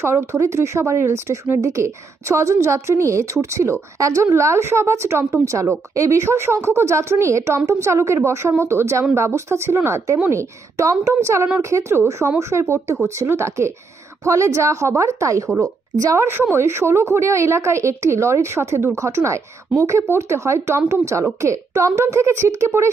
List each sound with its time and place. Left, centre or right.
0.0 s a woman's voice: right
16.2 s a woman's voice: right